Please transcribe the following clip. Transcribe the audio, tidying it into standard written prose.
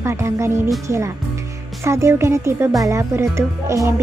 පටන් ගනීවි කියලා. සදෙව් ගැන තිබ්බ බලාපොරොත්තු එහෙම්.